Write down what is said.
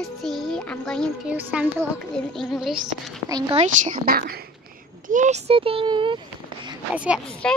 See, I'm going to do some vlog in English language about deer shooting. Let's get started.